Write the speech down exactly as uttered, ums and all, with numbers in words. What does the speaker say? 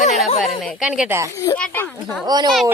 ഓനാണാ പറയണേ, കാണിക്കട്ടാ. ഓന്.